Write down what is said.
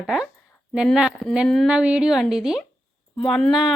నిన్న వీడియో అండి ఇది. మొన్న.